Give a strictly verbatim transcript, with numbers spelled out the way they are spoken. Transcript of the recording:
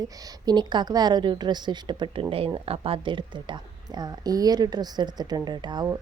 പിന്നെ ഇക്കാക്ക് വേറൊരു ഡ്രസ്സ് ഇഷ്ടപ്പെട്ടിട്ടുണ്ടായിരുന്നു, അപ്പോൾ അതെടുത്തിട്ടാ. ആ ഈ ഒരു ഡ്രസ്സ് എടുത്തിട്ടുണ്ട് കേട്ടോ. ആ.